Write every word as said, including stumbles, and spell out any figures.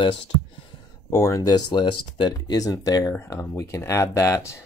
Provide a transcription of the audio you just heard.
List or in this list that isn't there, um, we can add that.